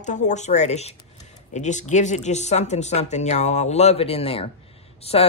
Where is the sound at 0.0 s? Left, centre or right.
Left.